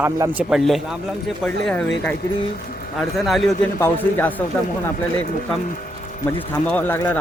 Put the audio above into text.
लांब लांबचे पडले. लांब लांबचे पडले. ह्यावेळी काहीतरी अडचण आली होती आणि पाऊसही जास्त होता, म्हणून आपल्याला एक मुक्काम म्हणजे थांबावा लागला.